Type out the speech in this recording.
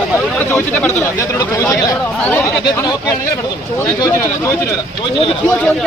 ചോദിച്ചിട്ടേ പറ്റത്തുള്ളൂ. അദ്ദേഹത്തിനോട് ചോദിച്ചിട്ട് അദ്ദേഹത്തിന് ഓക്കെ ആണെങ്കിലേ പറ്റത്തുള്ളൂ. ഞാൻ ചോദിച്ചിട്ട് വരാം, ചോദിച്ചിട്ട് വരാം, ചോദിച്ചിട്ട് വരാം.